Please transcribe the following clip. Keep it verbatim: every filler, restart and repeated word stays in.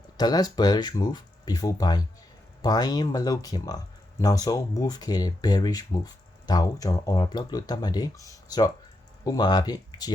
The last bearish move before buying buying မလုပ်ခင်မှာနောက်ဆုံး move ခဲ့တဲ့ bearish move ဒါကိုကျွန်တော် order block လို့သတ်မှတ်တယ်ဆိုတော့ဥပမာအဖြစ်ကြည့်။